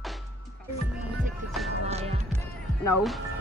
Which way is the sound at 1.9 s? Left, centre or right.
Centre.